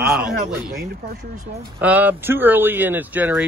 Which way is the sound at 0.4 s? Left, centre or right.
Right.